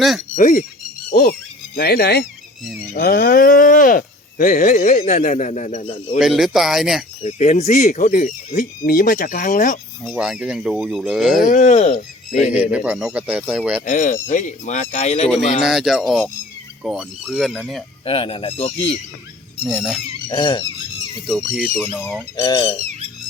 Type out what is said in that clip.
นะ เฮ้ย โอ้ ไหนไหน นี่ เออเฮ้ยเฮ้ยเฮ้ยนั่นนั่นนั่นนั่นนั่นโอ้ย เป็นหรือตายเนี่ย เฮ้ยเป็นสิเขาดิเฮ้ยหนีมาจากกลางแล้ว เมื่อวานก็ยังดูอยู่เลย เออ เคยเห็นหรือเปล่านกกระแตไต้แวด เออเฮ้ยมาไกลแล้ว ตัวนี้น่าจะออกก่อนเพื่อนนะเนี่ย เออนั่นแหละตัวพี่ เนี่ยนะ เออ มีตัวพี่ตัวน้อง เออ